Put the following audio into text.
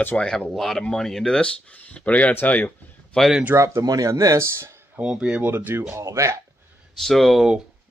That's why I have a lot of money into this. But I got to tell you, if I didn't drop the money on this, I won't be able to do all that. So